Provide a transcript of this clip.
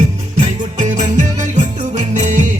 കൈകൊട്ട് പെണ്ണെ, കൈകൊട്ടു പെണ്ണേ.